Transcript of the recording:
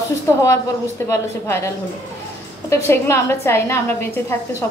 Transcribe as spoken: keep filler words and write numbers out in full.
অসুস্থ হওয়ার পর বুঝতে পারলো সে ভাইরাল হলো। অতএব সেগুলো আমরা চাই না, আমরা বেঁচে থাকতে সব।